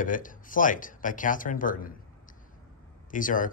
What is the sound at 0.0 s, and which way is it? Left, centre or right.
Speech, left.